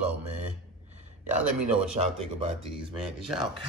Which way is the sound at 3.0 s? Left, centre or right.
Centre.